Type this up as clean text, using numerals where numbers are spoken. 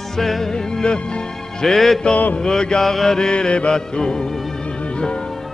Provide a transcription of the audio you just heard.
Seine, j'ai tant regardé les bateaux.